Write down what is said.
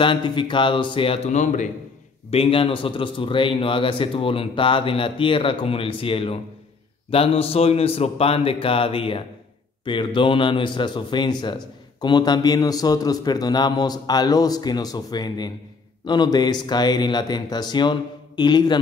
Santificado sea tu nombre. Venga a nosotros tu reino, hágase tu voluntad en la tierra como en el cielo. Danos hoy nuestro pan de cada día. Perdona nuestras ofensas, como también nosotros perdonamos a los que nos ofenden. No nos dejes caer en la tentación y líbranos.